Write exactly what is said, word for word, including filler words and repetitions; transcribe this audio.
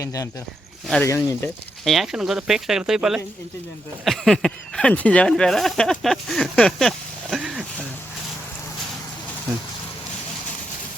ಅದೇ ಜನ ಆ್ಯಕ್ಷನ್ ಗೊತ್ತ ಪ್ರೇಕ್ಷಕರು ತೊಯ್ಪಲ್ಲ ಅಂಚೆ ಜವನ್ ಬೇಡ.